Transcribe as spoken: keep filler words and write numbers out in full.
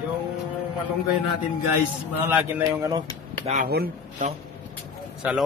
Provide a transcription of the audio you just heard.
Yung malunggay natin guys, malalaki na yung ano, dahon, no? Sa loob.